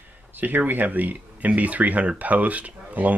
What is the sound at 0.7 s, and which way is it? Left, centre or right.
Speech, right.